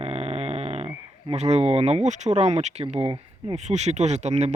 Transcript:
Можливо, навощу рамочки, бо, ну, суші теж там не.